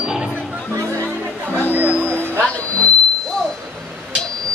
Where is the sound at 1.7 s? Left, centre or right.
Right.